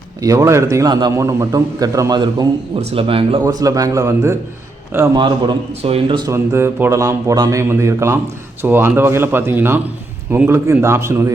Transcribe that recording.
எவ்வளோ எடுத்தீங்களோ அந்த அமௌண்ட்டு மட்டும் கட்டுற மாதிரி இருக்கும். ஒரு சில பேங்க்கில் வந்து மாறுபடும். ஸோ இன்ட்ரெஸ்ட் வந்து போடலாம், போடாமே வந்து இருக்கலாம். ஸோ அந்த வகையில் பார்த்தீங்கன்னா உங்களுக்கு இந்த ஆப்ஷன் வந்து.